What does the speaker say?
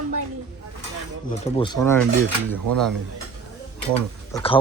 એટલે ટપુ સોનાની ડીશ લીધી, સોનાની, સોનું. તો ખાવા.